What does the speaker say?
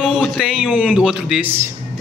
Eu tenho um outro desse.